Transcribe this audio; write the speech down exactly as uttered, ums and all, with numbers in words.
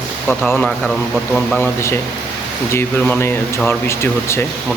কথাও না, কারণ বর্তমান বাংলাদেশে যে পরিমাণে ঝড় বৃষ্টি হচ্ছে।